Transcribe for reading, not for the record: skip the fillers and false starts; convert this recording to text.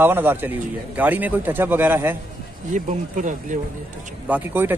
52,000 चली हुई है। गाड़ी में कोई टचअप वगैरह है? ये बम्पर अगले वाले टचअप, बाकी कोई।